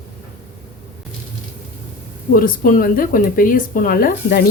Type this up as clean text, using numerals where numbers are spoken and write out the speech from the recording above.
ஒரு ஸ்பூன் வந்து கொஞ்சம் பெரிய ஸ்பூனால்.